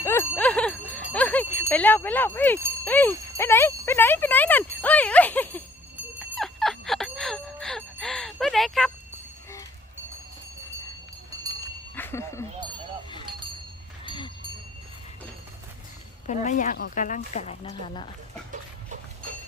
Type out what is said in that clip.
ไปแล้วไปแล้วเฮ้ยเฮ้ยไปไหนไปไหนไปไหนนั่นเฮ้ยเฮ้ย ไปไหนครับ เพิ่นมาอยากออกกำลังกายนะคะเนาะ